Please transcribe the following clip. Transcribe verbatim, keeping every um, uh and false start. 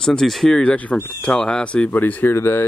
Since he's here, he's actually from Tallahassee, but he's here today.